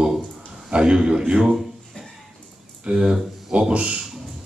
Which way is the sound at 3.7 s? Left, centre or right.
Right.